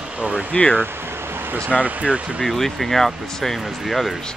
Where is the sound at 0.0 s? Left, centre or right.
Right.